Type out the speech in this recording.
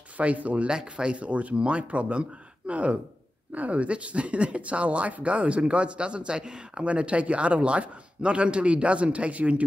Faith or lack faith or it's my problem. No, that's how life goes. And God doesn't say, I'm going to take you out of life. Not until he does and takes you into